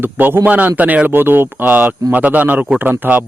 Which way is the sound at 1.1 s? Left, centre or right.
Right.